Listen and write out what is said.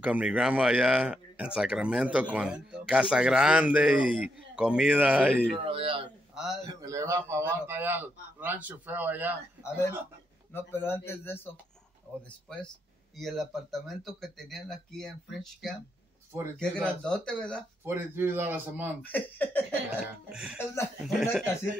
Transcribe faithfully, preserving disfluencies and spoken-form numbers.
Con mi grandma allá en Sacramento con casa grande y comida y Ah, Me le va para abajo allá al rancho feo allá. A ver, no, pero antes de eso, o después, y el apartamento que tenían aquí en French Camp, qué grandote, ¿verdad? forty-three dollars a month. Yeah. Una, una casita.